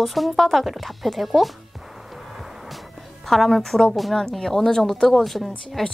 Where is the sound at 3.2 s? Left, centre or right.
Centre.